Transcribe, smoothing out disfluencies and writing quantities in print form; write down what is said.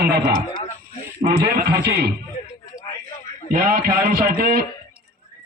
संघाचा उजय खाचे या खेळाडूसाठी.